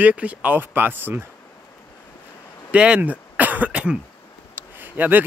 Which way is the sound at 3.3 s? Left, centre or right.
Right.